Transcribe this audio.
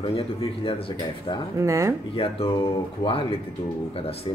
Χρονιά του 2017 για το quality του καταστήματος.